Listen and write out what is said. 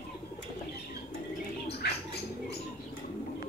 (no speech)